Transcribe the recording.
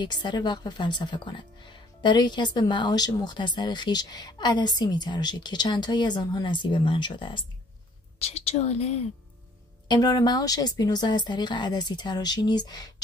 یکسره وقف فلسفه کند. برای کسب معاش مختصر خویش عدسی می‌تراشید که چندتایی از آن‌ها نصیب من شده است. چه جالب! امرار معاش اسپینوزا از طریق عدسی تراشی نیز.